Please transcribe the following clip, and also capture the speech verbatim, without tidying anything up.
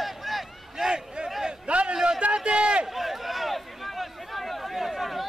Dale, levantate.